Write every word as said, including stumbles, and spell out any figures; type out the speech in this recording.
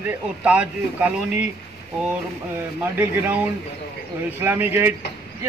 और ताज कॉलोनी और model ground, इस्लामी gate, ये।